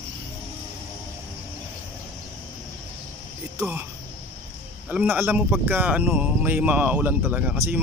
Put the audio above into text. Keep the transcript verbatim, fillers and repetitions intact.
Ito. Alam na alam mo pagka ano, may maulan talaga kasi yung